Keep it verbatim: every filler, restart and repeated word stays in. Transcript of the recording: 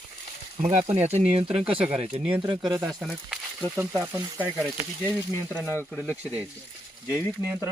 मग आपण याचं नियंत्रण कसं करायचं? नियंत्रण करत असताना प्रथमतः आपण काय करायचं की जैविक नियंत्रणाकडे लक्ष द्यायचं. जैविक नियंत्रण.